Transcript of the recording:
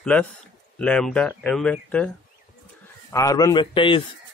plus lambda m vector. R1 vector is